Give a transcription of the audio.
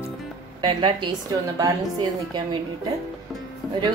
എല്ലാ ടേസ്റ്റും ഒന്ന് ബാലൻസ് ചെയ്ത് നിൽക്കാൻ വേണ്ടിയിട്ട് ഒരു